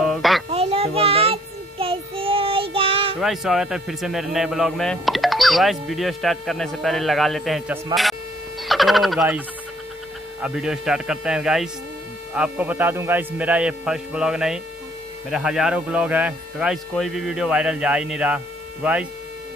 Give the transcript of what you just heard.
Hello guys, कैसे होएगा? तो गाइस स्वागत है फिर से मेरे नए ब्लॉग में। तो guys video start करने से पहले लगा लेते हैं चश्मा। तो गाइस अब वीडियो स्टार्ट करते हैं। गाइस आपको बता दूं गाइस मेरा ये फर्स्ट ब्लॉग नहीं, मेरा हज़ारों ब्लॉग है। तो गाइस कोई भी वीडियो वायरल जा ही नहीं रहा। गाइस।